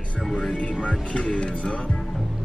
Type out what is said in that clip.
Symbol to eat my kids up.